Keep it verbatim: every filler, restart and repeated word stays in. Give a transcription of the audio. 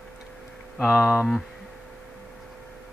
Um.